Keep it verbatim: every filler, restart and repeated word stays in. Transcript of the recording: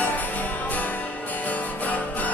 (no speech)